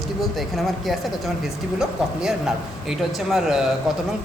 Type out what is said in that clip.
বলতে এখানে আমার কি আছে? এটা হচ্ছে আমার ভেস্টিবুলো ককলিয়ার নার্ভ। এইটা হচ্ছে আমার কত নং?